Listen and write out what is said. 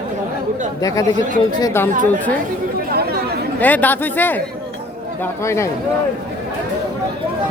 দেখা দেখি চলছে, দাম চলছে। এ দাঁত হইছে? দাঁত হয় নাই।